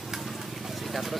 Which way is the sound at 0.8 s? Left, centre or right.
Centre.